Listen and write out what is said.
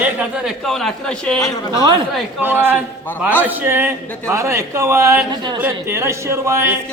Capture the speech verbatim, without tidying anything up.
एक हजार एकावन्न, अकराशे, अकरा एकावन्न, बाराशे, बारा एकावन्न, पुढे तेराशे रुपये.